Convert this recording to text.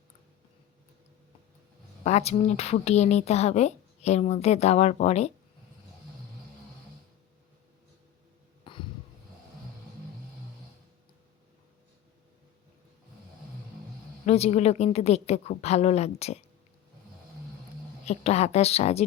5 minute ফুটিয়ে নিতে হবে এর মধ্যে দেওয়ার পরে। লুচিগুলো কিন্তু দেখতে খুব ভালো লাগছে। একটু হাতের সাহায্যে।